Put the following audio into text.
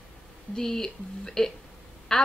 It